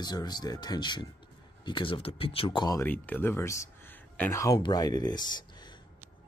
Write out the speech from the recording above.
Deserves the attention because of the picture quality it delivers and how bright it is.